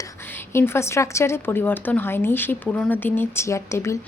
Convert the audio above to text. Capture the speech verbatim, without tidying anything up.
ইনফ্রাস্ট্রাকচারে পরিবর্তন হয়নি, সেই পুরোনো দিনের চেয়ার টেবিল।